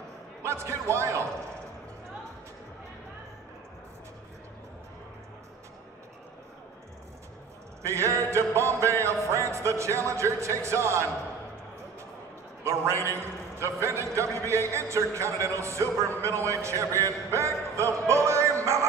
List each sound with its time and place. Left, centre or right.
0.4 s speech: right
7.8 s a man's voice: right
9.3 s music: right
12.6 s a man's voice: right